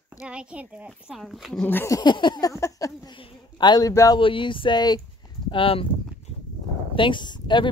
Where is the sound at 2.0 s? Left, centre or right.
Left.